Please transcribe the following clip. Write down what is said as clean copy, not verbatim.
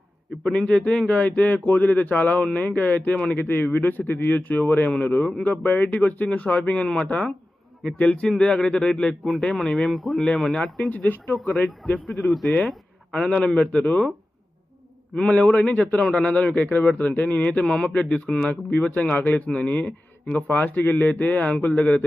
ఇప్పటి నుంచి అయితే ఇంకా అయితే కోతులు అయితే చాలా ఉన్నాయి. ఇంకా అయితే మనకైతే వీడియోస్ అయితే తీయొచ్చు, ఎవరేమన్నారు. ఇంకా బయటికి వచ్చి ఇంకా షాపింగ్ అనమాట. మీకు తెలిసిందే, అక్కడైతే రేట్లు ఎక్కువ ఉంటాయి, మనం ఏమేమి కొనలేమని. అట్నుంచి జస్ట్ ఒక రైట్ లెఫ్ట్ తిరిగితే అన్నదానం పెడతారు. మిమ్మల్ని ఎవరైనా చెప్తారన్నమాట అన్నదానం ఇక్కడ ఎక్కడ పెడతారంటే. నేనైతే మా అమ్మ ప్లేట్ తీసుకున్నాను, నాకు బీభత్సంగా ఆకలి అవుతుందని. ఇంకా ఫాస్ట్గా వెళ్ళి అయితే అంకుల్ దగ్గర అయితే.